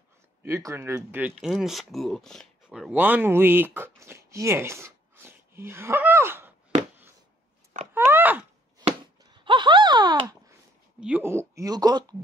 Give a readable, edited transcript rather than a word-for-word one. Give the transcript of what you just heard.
You're gonna get in school for 1 week. Yes. Ha! Ha! Ha ha! You got.